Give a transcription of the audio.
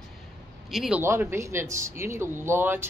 You need a lot of maintenance. You need a lot.